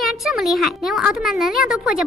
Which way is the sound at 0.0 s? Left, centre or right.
Centre.